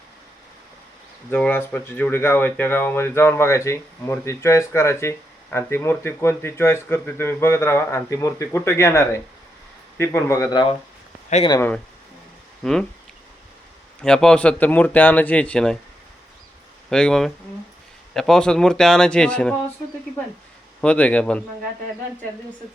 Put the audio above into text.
जवळ आसपासचे जेवढे गाव आहेत त्या गावामध्ये जाऊन बघायची, मूर्ती चॉईस करायची आणि ती मूर्ती कोणती चॉईस करते तुम्ही बघत राहा आणि ती मूर्ती कुठं घेणार आहे ती पण बघत राहा. आहे की नाही मामी? हम्म? या पावसात तर मूर्ती आणायची यायची नाही, होय का मामी? या पावसात मूर्ती आणायची यायची नाही. पाऊस होतो की पण. होतोय का पण? मग आता 2-4 दिवस.